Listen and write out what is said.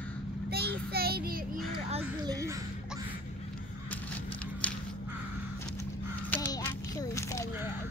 They say that you're ugly. They actually said you're ugly.